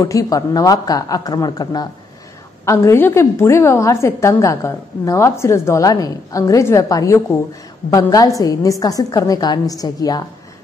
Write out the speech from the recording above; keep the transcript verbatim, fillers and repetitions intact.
कोठी पर नवाब का आक्रमण करना। अंग्रेजों के बुरे व्यवहार से तंग आकर नवाब सिराजुद्दौला ने अंग्रेज व्यापारियों को बंगाल से निष्कासित करने का निश्चय किया।